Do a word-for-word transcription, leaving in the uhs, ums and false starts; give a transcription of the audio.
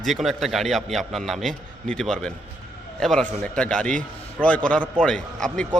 যে কোনো একটা গাড়ি আপনি আপনার নামে নিতে পারবেন। এবার আসুন, একটা গাড়ি ক্রয় করার পরে আপনি কত